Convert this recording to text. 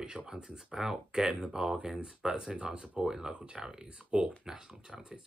Shop hunting's about, getting the bargains, but at the same time supporting local charities or national charities.